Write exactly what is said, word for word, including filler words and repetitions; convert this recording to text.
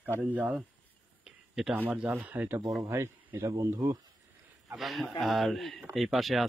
Current জাল, এটা আমার জাল, আর এটা বড় ভাই, এটা বন্ধু, আর এই পাশে।